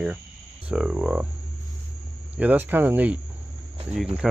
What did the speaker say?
Here. So yeah, that's kind of neat. You can kind